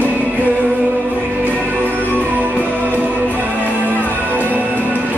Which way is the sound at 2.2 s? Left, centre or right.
Right.